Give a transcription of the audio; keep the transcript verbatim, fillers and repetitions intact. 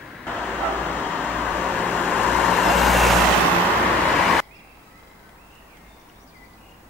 (no speech)